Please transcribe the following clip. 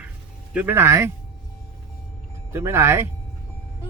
จุดไปไหน จุดไปไหน